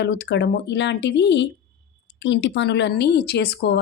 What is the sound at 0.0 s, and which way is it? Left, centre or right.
Speech, left.